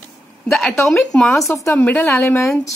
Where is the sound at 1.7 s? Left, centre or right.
Left.